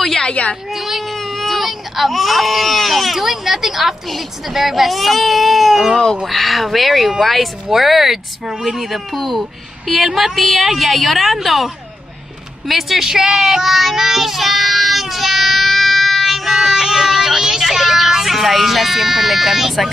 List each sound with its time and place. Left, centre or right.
0.3 s a woman's voice: left
0.7 s a woman's voice: centre